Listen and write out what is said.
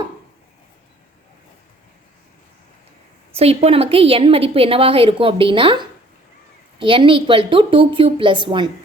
So இப்போ நமக்கு n மதிப்பு என்னவாக இருக்கும் அப்படின்னா n equal to 2q plus 1.